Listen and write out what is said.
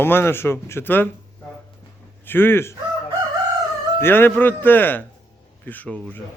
У мене що, четвер? Так. Чуєш? Я не про те. Пішов уже.